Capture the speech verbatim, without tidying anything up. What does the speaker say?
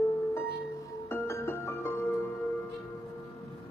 (no speech)